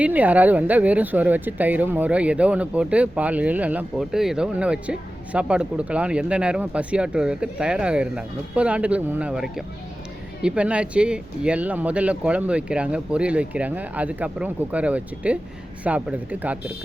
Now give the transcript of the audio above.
திடீர்னு யாராவது வந்தால் வெறும் சோறை வச்சு தயிரோ மோரோ ஏதோ ஒன்று போட்டு பால் எல்லாம் போட்டு ஏதோ ஒன்று வச்சு சாப்பாடு கொடுக்கலாம்னு எந்த நேரமும் பசியாற்றுவதற்கு தயாராக இருந்தாங்க 30 ஆண்டுகளுக்கு முன்னே வரைக்கும். இப்போ என்னாச்சு, எல்லாம் முதல்ல குழம்பு வைக்கிறாங்க, பொரியல் வைக்கிறாங்க, அதுக்கப்புறம் குக்கரை வச்சுட்டு சாப்பிட்றதுக்கு காத்திருக்கு.